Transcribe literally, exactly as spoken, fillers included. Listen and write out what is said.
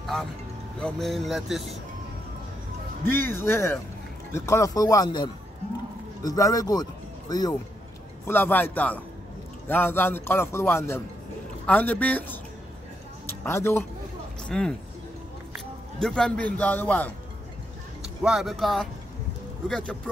Um, romaine lettuce. These here, the colorful one them, is very good for you. Full of vital. You understand? The colorful one them. And the beans, I do mm, different beans all the while. Why? Because you get your